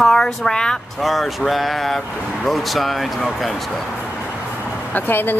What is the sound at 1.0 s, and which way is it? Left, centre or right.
Speech, centre.